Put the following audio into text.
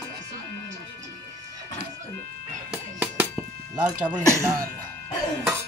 लाल चावल है, लाल।